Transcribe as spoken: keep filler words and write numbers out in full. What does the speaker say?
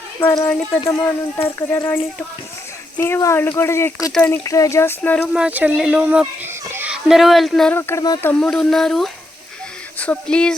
మా రాణి పెద్దమ్మ అని ఉంటారు కదా, రాణి ని వాళ్ళు కూడా ఎక్కుతానికి ట్రై చేస్తున్నారు. మా చెల్లెలు, మా అందరూ వెళ్తున్నారు. అక్కడ మా తమ్ముడు ఉన్నారు. So please.